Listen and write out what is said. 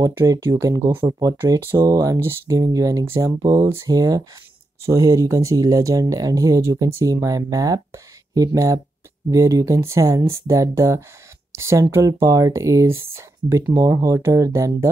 Portrait, you can go for portrait. So I'm just giving you an examples here. So here you can see legend, and here you can see my map, heat map, where you can sense that the central part is bit more hotter than the